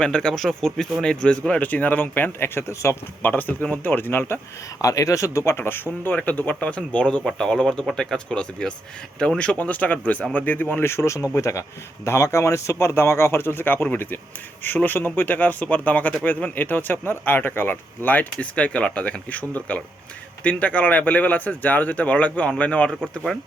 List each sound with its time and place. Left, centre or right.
0.0 s speech: centre
1.5 s speech: left
3.2 s speech: left
4.8 s speech: left
5.5 s speech: left
10.8 s speech: left; by 22.9 s centre
23.3 s speech: centre